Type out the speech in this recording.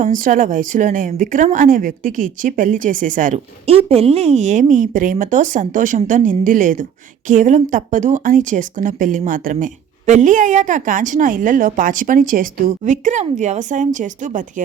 సంవత్సరాల వయసులోనే విక్రమ్ అనే వ్యక్తికి ఇచ్చి పెళ్లి చేసేశారు. ఈ పెళ్లి ఏమీ ప్రేమతో సంతోషంతో నిండి లేదు, కేవలం తప్పదు అని చేసుకున్న పెళ్లి మాత్రమే. పెళ్లి అయ్యాక కాంచన ఇళ్లలో పాచి పని చేస్తూ, విక్రమ్ వ్యవసాయం చేస్తూ బతికే.